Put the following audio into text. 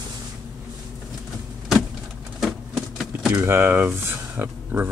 You do have a